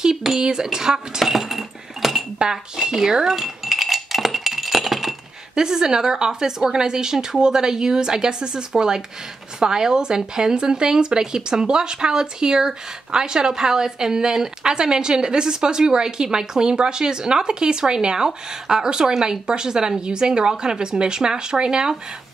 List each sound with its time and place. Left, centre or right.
0.4 s speech: right
1.2 s clink: centre
2.5 s speech: centre
3.3 s a sound: centre
5.5 s speech: right